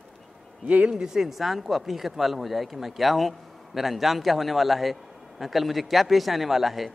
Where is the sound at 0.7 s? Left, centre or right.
Right.